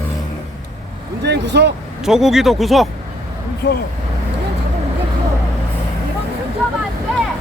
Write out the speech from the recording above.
문재인 구속! 조국이도 구속. 공수처 안 돼!